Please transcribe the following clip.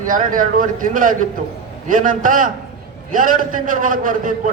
2-2.5 ತಿಂಗಳಾಗಿತ್ತು. ಏನಂತ 2 ತಿಂಗಳ ಒಳಗೆ ವರದಿ.